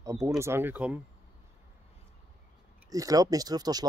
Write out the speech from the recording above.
Am Bonus angekommen. Ich glaube, mich trifft der Schlag.